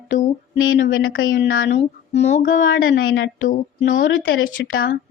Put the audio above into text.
నేను వినకయున్నాను, మూగవాడనైనట్టు నోరు తెరచుట.